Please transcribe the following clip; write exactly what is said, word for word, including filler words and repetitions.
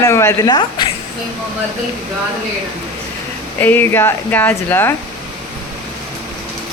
వదిన? మేము మరుదులకి గాజులు వేయడానికి. ఈ గా గాజులా?